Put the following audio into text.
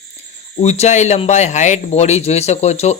ઊંચાઈ, લંબાઈ, height, body જોઈ શકો છો.